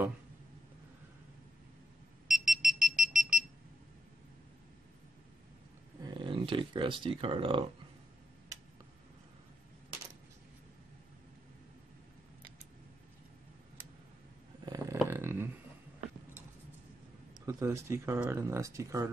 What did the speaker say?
And take your SD card out. And put the SD card in the SD card.